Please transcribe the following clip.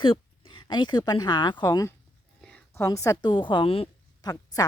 อันนี้คือปัญหาของศัตรูของผักสาบ